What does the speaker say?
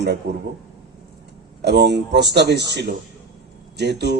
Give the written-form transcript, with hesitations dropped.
আমরা করব। এবং প্রস্তাব এসেছিল, যেহেতু।